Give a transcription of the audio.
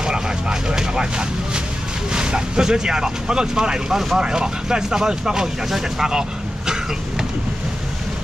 我人来100，来100块。来，阁想食的无？我讲一包来，两包两包来，好无？再这包100块，2，这食100块。